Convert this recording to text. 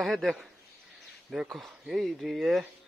है, देखो ये।